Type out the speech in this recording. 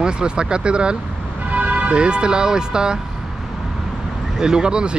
Muestro esta catedral. De este lado está el lugar donde se